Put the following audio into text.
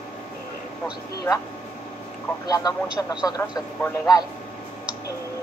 positiva, confiando mucho en nosotros, su equipo legal.